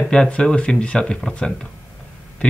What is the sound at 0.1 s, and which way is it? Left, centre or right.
Speech, centre.